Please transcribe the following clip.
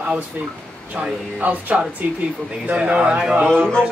I was fake. I was trying to TP for don't know.